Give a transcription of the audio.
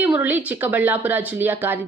ಮುರಳಿ, ಚಿಕ್ಕಬಳ್ಳಾಪುರ ಜಿಲ್ಲೆಯ.